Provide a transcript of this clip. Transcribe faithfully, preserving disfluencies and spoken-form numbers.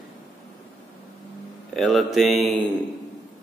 Ela tem.